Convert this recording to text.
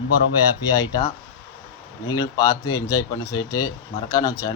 ரொம்ப ரொம்ப ஹாப்பியாக ஆகிட்டான். நீங்களும் பார்த்து என்ஜாய் பண்ண சொல்லிட்டு மறக்காம நம்ம சேனல்.